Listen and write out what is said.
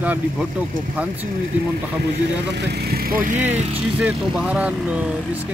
अली भुट्टो को फांसी हुई थी मुंतखब वज़ीर आज़म थे। तो ये चीज़ें तो बहरहाल इसके।